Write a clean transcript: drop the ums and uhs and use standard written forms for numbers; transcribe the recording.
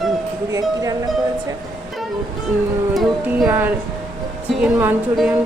গুড়িয়া কী রান্না করেছে? রুটি আর চিকেন মাঞ্চুরিয়ান।